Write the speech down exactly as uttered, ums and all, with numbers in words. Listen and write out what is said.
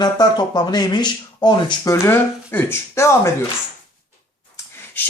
Koordinatlar toplamı neymiş? on üç bölü üç. Devam ediyoruz.